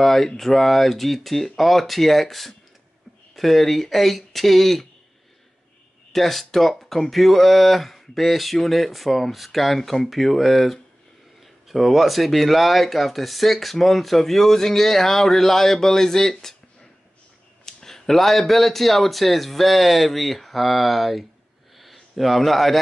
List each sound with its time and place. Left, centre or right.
0.0 s speech: centre
6.1 s speech: centre
17.6 s speech: centre
21.7 s a sound: centre